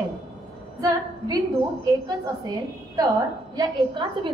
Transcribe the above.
जर बिंदू एकच असेल तर या एकाच.